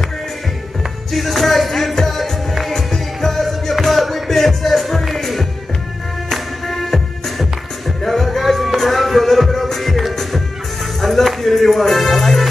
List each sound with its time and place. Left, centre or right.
1.1 s music: centre
2.9 s music: centre